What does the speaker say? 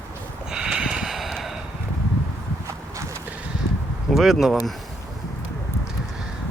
Видно вам.